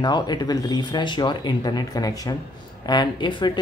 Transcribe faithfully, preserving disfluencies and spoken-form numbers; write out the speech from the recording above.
Now it will refresh your internet connection, and if it